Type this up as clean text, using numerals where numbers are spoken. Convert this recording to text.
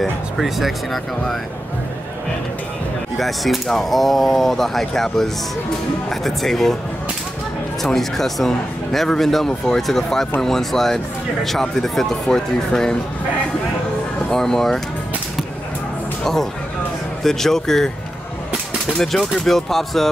It's pretty sexy, not gonna lie. You guys see we got all the Hi-Capas at the table. Tony's custom, never been done before. It took a 5.1 slide, chopped it to fit the 4.3 frame. RMR. Oh, the Joker. Then the Joker build pops up.